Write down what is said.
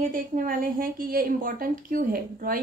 ये देखने वाले हैं कि ये इम्पोर्टेंट क्यों है। ड्राइंग।